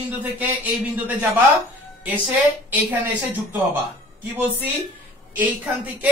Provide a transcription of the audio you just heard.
বিন্দু থেকে এই বিন্দুতে যাবা, এসে এইখানে এসে যুক্ত হবা। কি বলছি? এইখান থেকে।